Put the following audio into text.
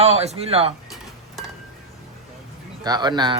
Oh, eskwela. Kaon na.